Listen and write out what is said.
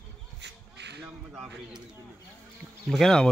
Bwkhe no abo.